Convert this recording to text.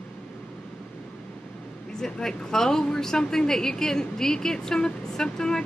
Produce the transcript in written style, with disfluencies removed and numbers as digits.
Is it like clove or something that you get? Do you get something like